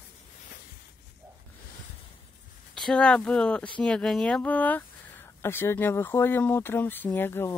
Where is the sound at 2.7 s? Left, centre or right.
Centre.